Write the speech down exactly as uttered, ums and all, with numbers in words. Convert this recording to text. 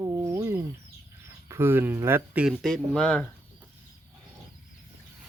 อ้ย ผื่นและตื่นเต้นมาก